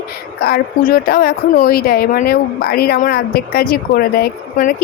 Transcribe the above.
আর পুজোটাও এখন ওই দেয়, মানে ও বাড়ির আমার অর্ধেক কাজই করে দেয়, মানে কি।